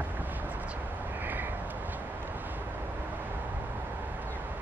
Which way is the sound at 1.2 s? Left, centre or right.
Right.